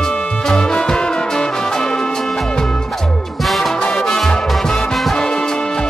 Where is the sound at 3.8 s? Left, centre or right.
Left.